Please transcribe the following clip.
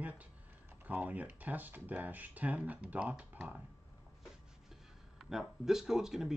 It, calling it test-10.py. Now, this code's going to be